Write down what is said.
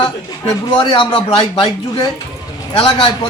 ফেব্রুয়ারি আমরা বাইক যুগে এলাকায়।